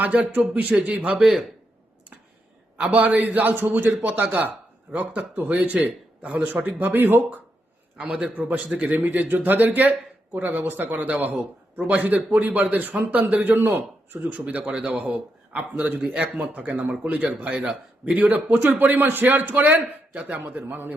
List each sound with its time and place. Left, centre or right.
0.0 s a man's voice: right
2.7 s a man's voice: right
4.3 s a man's voice: right
7.9 s speech: centre
8.4 s a man's voice: right
14.8 s speech: centre
15.5 s a man's voice: right